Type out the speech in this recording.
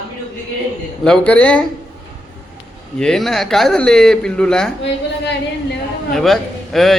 लवकर ये, ये ना. काय झाले पिल्लूला? वैभवला गाडी आणल्या. हे बघ.